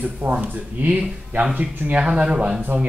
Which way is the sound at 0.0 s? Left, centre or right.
Right.